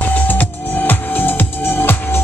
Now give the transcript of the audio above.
(no speech)